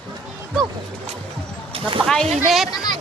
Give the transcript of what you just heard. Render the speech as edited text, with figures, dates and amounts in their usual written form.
Napakainit.